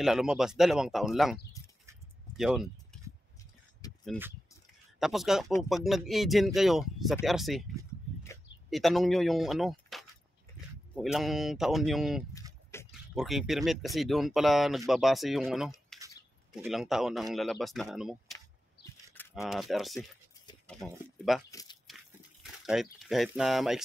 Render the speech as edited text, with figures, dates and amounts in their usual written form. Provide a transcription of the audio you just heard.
Lumabas 2 taon lang. Yun. Yun. Tapos pag nag-agent kayo sa TRC, itanong nyo yung ano, kung ilang taon yung working permit, kasi doon pala nagbabase yung ano, kung ilang taon ang lalabas na ano mo, TRC. Oo, diba? Kahit na.